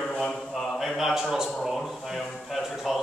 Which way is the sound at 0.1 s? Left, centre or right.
Centre.